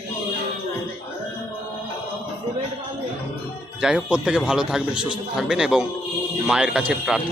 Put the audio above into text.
যাই হোক, প্রত্যেকে ভালো থাকবেন, সুস্থ থাকবেন এবং মায়ের কাছে প্রার্থনা।